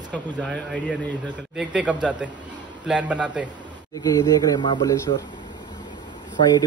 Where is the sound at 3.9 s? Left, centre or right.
Centre.